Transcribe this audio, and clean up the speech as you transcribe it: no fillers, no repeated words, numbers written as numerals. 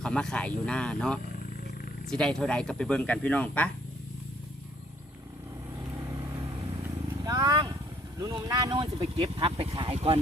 เขามาขายอยู่หน้าเนาะ สิได้เท่าใดก็ไปเบิ่งกันพี่น้องปะ น้องหนูหนุ่มหน้าโน่นจะไปเก็บผักไปขายก่อน